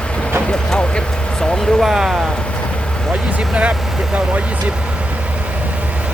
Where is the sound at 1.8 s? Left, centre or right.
Centre.